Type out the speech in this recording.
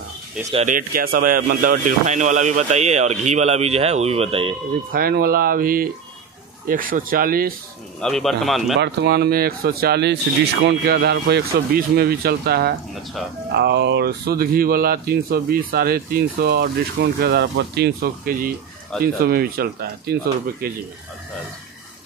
इसका रेट क्या सब है, मतलब रिफाइन वाला भी बताइए और घी वाला भी जो है वो भी बताइए। रिफाइन वाला अभी 140 अभी वर्तमान में 140, डिस्काउंट के आधार पर 120 में भी चलता है। अच्छा। और शुद्ध घी वाला 320, 350 और डिस्काउंट के आधार पर 300 केजी, 300 में भी चलता है, 300 रुपये केजी में। अच्छा।